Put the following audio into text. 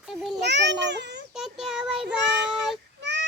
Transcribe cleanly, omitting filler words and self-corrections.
Bye bye.